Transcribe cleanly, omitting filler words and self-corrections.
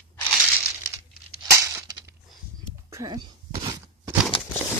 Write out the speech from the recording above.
Okay.